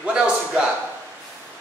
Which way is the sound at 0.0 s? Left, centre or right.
Centre.